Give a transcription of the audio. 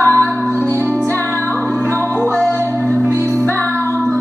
Spiraling down, nowhere to be found.